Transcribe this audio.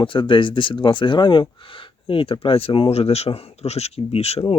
Це десь 10-12 грамів. І трапляється, може, дещо трошечки більше. Ну,